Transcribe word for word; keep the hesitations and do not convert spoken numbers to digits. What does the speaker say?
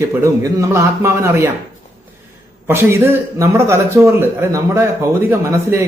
പ്പെടും എന്ന് നമ്മൾ ആത്മാവിനറിയാം. പക്ഷെ ഇത് നമ്മുടെ തലച്ചോറിൽ, അല്ലെ നമ്മുടെ ഭൗതിക മനസ്സിലേക്ക്.